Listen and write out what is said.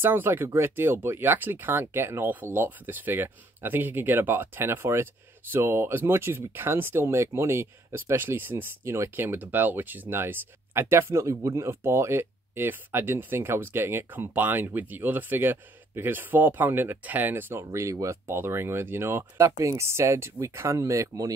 Sounds like a great deal, but you actually can't get an awful lot for this figure. I think you can get about a tenner for it. So as much as we can still make money, especially since, you know, it came with the belt, which is nice, I definitely wouldn't have bought it if I didn't think I was getting it combined with the other figure, because £4 into 10, it's not really worth bothering with, you know. That being said, we can make money.